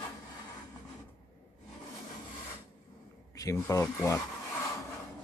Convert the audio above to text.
Simple, kuat.